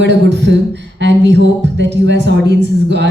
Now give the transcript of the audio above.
A good film, and we hope that you as audiences.